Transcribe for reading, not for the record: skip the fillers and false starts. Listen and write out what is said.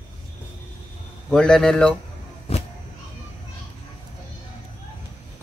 Golden yellow.